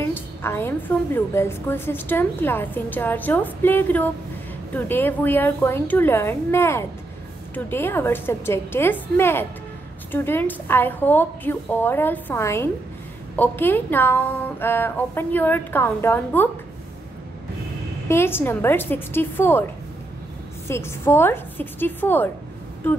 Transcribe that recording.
I am from Bluebell School System, class in charge of playgroup. Today we are going to learn math. Today our subject is math. Students, I hope you all are fine. Okay, now open your countdown book. Page number 64. 64 64.